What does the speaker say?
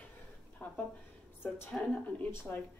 Pop up. So 10 on each leg.